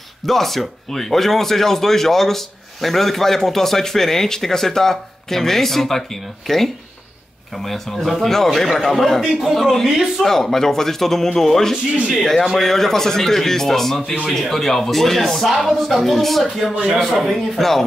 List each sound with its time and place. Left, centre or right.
0.3 s speech: centre
10.2 s speech: centre
16.4 s speech: centre
16.7 s speech: right
17.0 s speech: centre